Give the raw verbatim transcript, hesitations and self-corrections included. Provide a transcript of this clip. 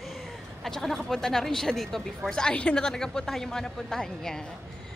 At saka nakapunta na rin siya dito before. So ayaw niya na talaga puntahan yung mga napuntahan niya.